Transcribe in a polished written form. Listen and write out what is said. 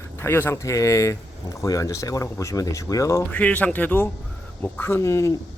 타이어 상태 거의 완전 새 거라고 보시면 되시고요. 휠 상태도 뭐 큰